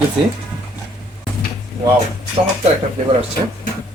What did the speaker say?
Wow, চমৎকার একটা flavour আসছে।